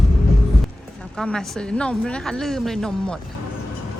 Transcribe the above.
แล้วก็มาซื้อนมด้วยนะคะ ลืมเลยนมหมด